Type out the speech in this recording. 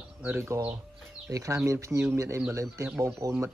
ឬក៏ពេលខ្លះមានភ្ញៀវមានអីមកលេងផ្ទះបងប្អូនមិត្ត។